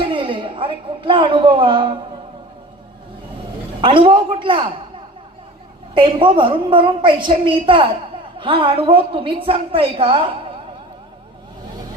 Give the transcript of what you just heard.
नेले. अरे, कुठला अनुभव हा? अनुभव कुठला? टेम्पो भरून भरून पैसे मिळतात, हा अनुभव तुम्हीच सांगताय का?